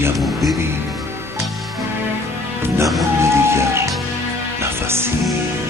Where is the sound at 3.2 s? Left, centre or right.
Right.